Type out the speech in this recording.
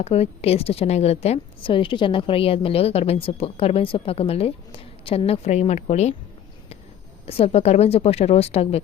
ಹಾಕಿದ್ರೆ ಟೇಸ್ಟ್ ಚೆನ್ನಾಗಿರುತ್ತೆ. ಸೊ ಇಷ್ಟು ಚೆನ್ನಾಗಿ ಫ್ರೈ ಆದಮೇಲೆ ಇವಾಗ ಕರ್ಬೇವಿನ ಸೊಪ್ಪು ಹಾಕಿದ್ಮೇಲೆ ಚೆನ್ನಾಗಿ ಫ್ರೈ ಮಾಡ್ಕೊಳ್ಳಿ. ಸ್ವಲ್ಪ ಕರ್ಬೇವಿನ ಸೊಪ್ಪು ಅಷ್ಟೇ ರೋಸ್ಟ್ ಆಗಬೇಕು.